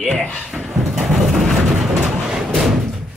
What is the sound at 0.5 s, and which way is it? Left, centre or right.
Vehicle, centre.